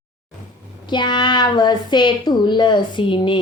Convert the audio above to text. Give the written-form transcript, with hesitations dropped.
ક્યાં વસે તુલસીને?